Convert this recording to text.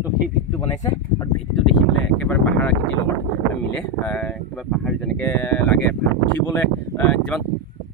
তো সেই ভেটিটো বনাইছে আৰু ভেটিটো দেখিবলৈ একেবাৰে পাহাৰ আকৃতিৰ লগত মিলে, একেবাৰে পাহাৰ যেনেকৈ লাগে, পাহাৰ উঠিবলৈ যিমান।